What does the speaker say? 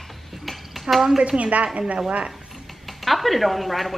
How long between that and the wax? I put it on right away.